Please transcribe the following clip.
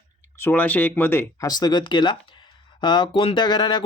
1601मध्ये हस्तगत केला. कोणत्या घराण्या?